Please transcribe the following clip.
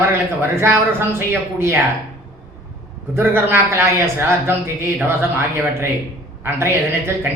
அவர்களுக்கு வருஷா வருஷம் செய்யக்கூடிய பிதுர்கர்மாக்களாகிய சிராத்தம், திதி, தவசம் ஆகியவற்றை அன்றைய தினத்தில்.